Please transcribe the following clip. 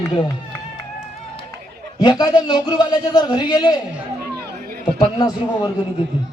इकडे वा. एखाद्या नोकरीवाल्याच्या जर घरी गेले तर 50 रुपये वर्गणी देते.